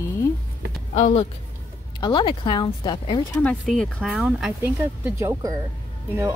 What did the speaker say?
Oh, look. A lot of clown stuff. Every time I see a clown, I think of the Joker. You know,